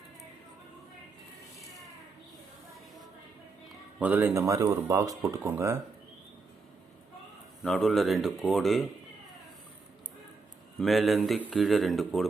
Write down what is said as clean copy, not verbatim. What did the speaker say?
முதல்ல இந்த மாதிரி ஒரு பாக்ஸ் போட்டுக்கோங்க. நடுவில் ரெண்டு கோடு, மேலேருந்து கீழே ரெண்டு கோடு.